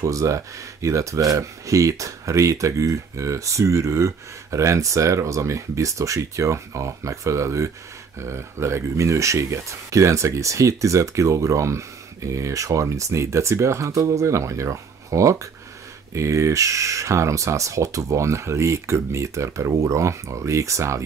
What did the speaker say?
Hozzá, illetve 7 rétegű szűrő rendszer az, ami biztosítja a megfelelő levegő minőséget. 9,7 kg és 34 decibel, hát az azért nem annyira halk, és 360 légköbméter per óra a légszállítás.